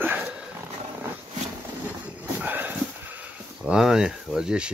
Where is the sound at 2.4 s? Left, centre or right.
Right.